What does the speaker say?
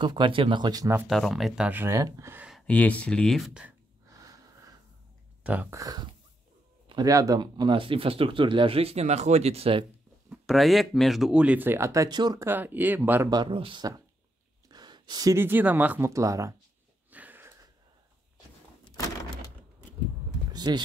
Квартира находится на втором этаже. Есть лифт. Так. Рядом у нас инфраструктура для жизни находится. Проект между улицей Ататюрка и Барбаросса. Середина Махмутлара. Здесь